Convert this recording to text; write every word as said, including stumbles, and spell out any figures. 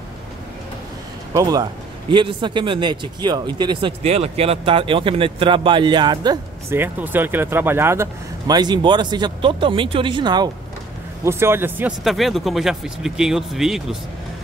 Vamos lá. E essa caminhonete aqui, ó, o interessante dela é que ela tá, é uma caminhonete trabalhada, certo? Você olha que ela é trabalhada, mas embora seja totalmente original. Você olha assim, ó, você tá vendo como eu já expliquei em outros veículos?